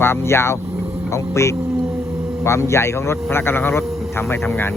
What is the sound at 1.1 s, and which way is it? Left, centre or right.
Speech, left.